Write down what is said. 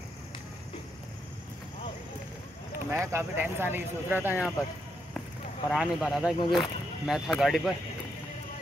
मैं काफ़ी टाइम से आने की सोच रहा था यहाँ पर, और आ नहीं पा रहा था क्योंकि मैं था गाड़ी पर।